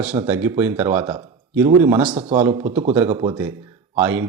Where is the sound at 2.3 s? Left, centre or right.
Centre.